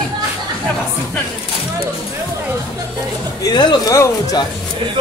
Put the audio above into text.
Y de lo nuevo, mucha.